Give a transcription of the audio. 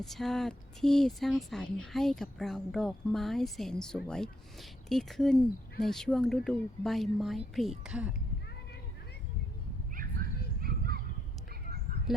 ชาติที่สร้างสรรค์ให้กับเราดอกไม้แสนสวย ที่ขึ้นในช่วงฤดูใบไม้ผลิค่ะ